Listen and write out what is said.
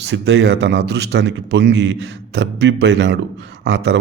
సిద్ధయ్య తన అదృష్టానికి పొంగి తబ్బిబ్బైనాడు. ఆ తర్వాత.